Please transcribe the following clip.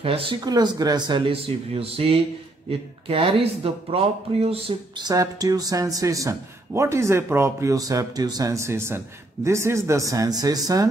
Fasciculus gracilis, if you see, it carries the proprioceptive sensation. What is a proprioceptive sensation? This is the sensation.